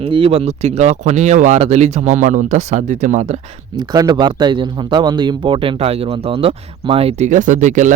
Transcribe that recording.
ಈ ಒಂದು ತಿಂಗಳ ಕೊನೆಯ ವಾರದಲ್ಲಿ ಜಮಾ ಮಾಡುವಂಥ ಸಾಧ್ಯತೆ ಮಾತ್ರ ಕಂಡು ಬರ್ತಾ ಇದೆ ಅನ್ನುವಂಥ ಒಂದು ಇಂಪಾರ್ಟೆಂಟ್ ಆಗಿರುವಂಥ ಒಂದು ಮಾಹಿತಿಗೆ ಸದ್ಯಕ್ಕೆಲ್ಲ.